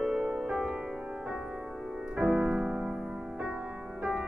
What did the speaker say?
(no speech)